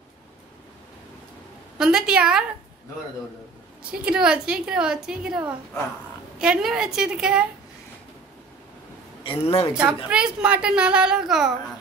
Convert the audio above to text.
வந்துட்டியா? சீக்கிரம் வா, சீக்கிரம் வா, சீக்கிரம் வா. என்ன வச்சிருக்க? என்ன வச்சிருக்க? சர்ப்ரைஸ் மட்டும் நல்லா இருக்கும்.